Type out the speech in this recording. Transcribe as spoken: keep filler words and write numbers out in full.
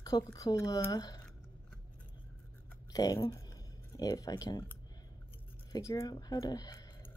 Coca-Cola thing, if I can figure out how to.